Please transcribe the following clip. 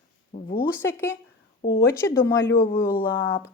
Вусики, очі, домальовую лапки.